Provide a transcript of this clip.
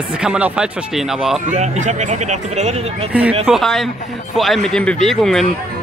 Das kann man auch falsch verstehen, aber... Ja, ich habe gerade auch gedacht, von der Seite Vor allem mit den Bewegungen.